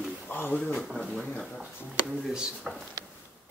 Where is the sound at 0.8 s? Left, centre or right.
Centre.